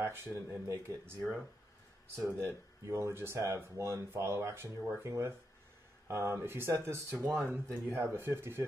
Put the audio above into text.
Action and make it 0 so that you only just have one follow action you're working with. If you set this to 1, then you have a 50-50